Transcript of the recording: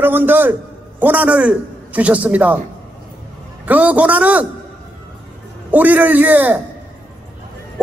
여러분들 고난을 주셨습니다. 그 고난은 우리를 위해.